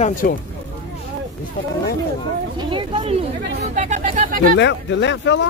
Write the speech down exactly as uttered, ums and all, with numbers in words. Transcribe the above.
Happened to him? Here go the news. Back up, back up, back up. The lamp, the lamp fell off?